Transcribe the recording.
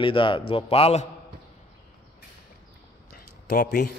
Ali do Opala. Top, hein?